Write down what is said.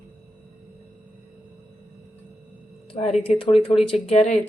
તો આ રીતે થોડી થોડી જગ્યા રહે.